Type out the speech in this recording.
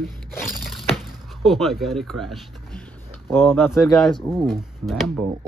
Oh my god, it crashed. Well, that's it, guys. Ooh, Lambo.